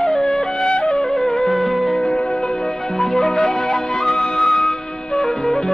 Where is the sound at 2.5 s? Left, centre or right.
Centre.